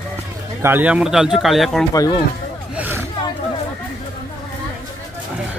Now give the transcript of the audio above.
କାଳିଆ ଆମର ଚାଲିଛି, କାଳିଆ କ'ଣ କହିବ?